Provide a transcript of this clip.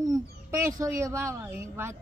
Un peso llevaba y va.